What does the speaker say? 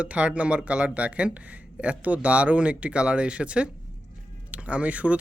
Third number colour দেখেন, এত দারুণ একটি কালারে এসেছে। আমি শুরু